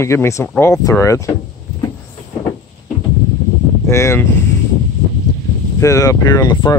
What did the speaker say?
Get me some Allthread and put it up here on the front